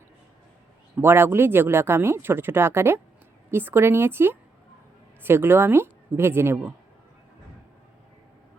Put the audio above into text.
বড়াগুলি যেগুলোকে আমি ছোট ছোট আকারে পিস করে নিয়েছি, সেগুলো আমি ভেজে নেব।